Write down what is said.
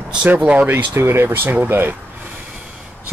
Several RVs to it every single day.